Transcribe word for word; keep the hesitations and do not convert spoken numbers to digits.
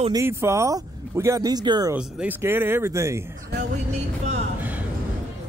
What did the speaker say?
Don't need fog. We got these girls. They scared of everything. No, we need fog.